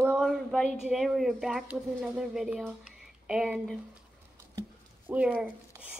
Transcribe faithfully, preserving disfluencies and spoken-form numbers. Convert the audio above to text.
Hello everybody, today we are back with another video, and we're